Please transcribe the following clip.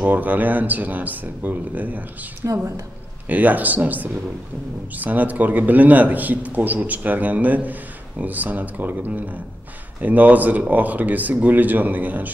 Orqali ancha narsa bo'ldida, yaxshi. Nima bo'ldi? Yaxshi narsalar bo'ldi. San'atkorga bilinadi, hit qo'shiq chiqarganda o'zi san'atkorga bilinadi. Endi hozir oxirgisi Gulijon degan.